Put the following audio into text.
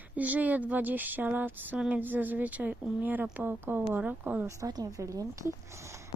Żyje 20 lat, samiec zazwyczaj umiera po około roku od ostatniej wylinki.